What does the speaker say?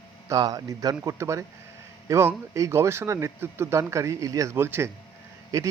তা নির্ধারণ করতে পারে। এবং এই গবেষণার নেতৃত্ব দানকারী ইলিয়াস বলছেন, এটি